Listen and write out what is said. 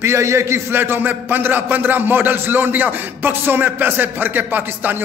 PIA की फ्लैटों में 15-15 मॉडल्स लौंडियां बक्सों में पैसे भर के पाकिस्तानियों।